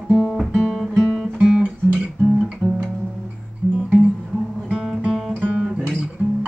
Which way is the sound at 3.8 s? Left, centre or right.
Centre.